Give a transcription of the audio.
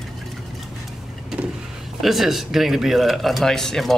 This is getting to be a nice emulsion.